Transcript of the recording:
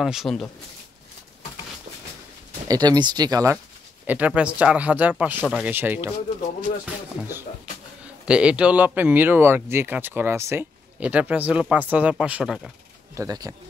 অনেক সুন্দর। এটা মিষ্টি কালার, এটার প্রাইস 4500 টাকা এই শাড়িটা। তো এটা হলো আপনার মিরর ওয়ার্ক দিয়ে কাজ করা আছে, এটার প্রাইস হলো 5500 টাকা। এটা দেখেন।